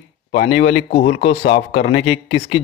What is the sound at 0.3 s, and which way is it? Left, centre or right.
Speech, left.